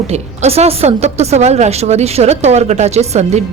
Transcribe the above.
कुठे, असा संतप्त सवाल राष्ट्रवादी शरद पवार गटाचे संदीप.